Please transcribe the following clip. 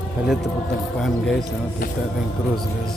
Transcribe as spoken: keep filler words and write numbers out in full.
Palit po tag pan, guys, no? Kita kay cross, guys.